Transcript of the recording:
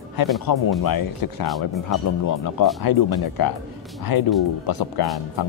ให้เป็นข้อมูลไว้ศึกษาไว้เป็นภาพรวมๆแล้วก็ให้ดูบรรยากาศให้ดูประสบการณ์ฟัง